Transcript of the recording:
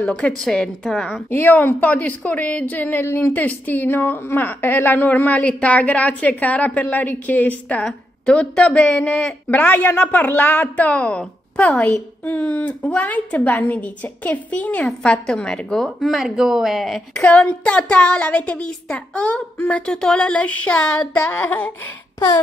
Che c'entra? Io ho un po' di scoregge nell'intestino, ma è la normalità. Grazie cara per la richiesta. Tutto bene. Brian ha parlato. Poi White Bunny dice: che fine ha fatto Margot? Margot è con Totò, l'avete vista? Oh, ma Totò l'ha lasciata.